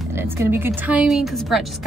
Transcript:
And it's gonna be good timing because Brett just got